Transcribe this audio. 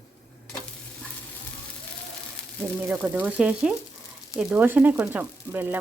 దీని మీద ఒక దోశ వేసి ఈ దోశనే కొంచెం బెల్లం.